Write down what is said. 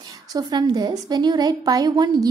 So from this, when you write pi 1